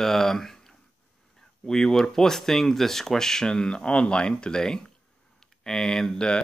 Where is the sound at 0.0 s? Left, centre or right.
Centre.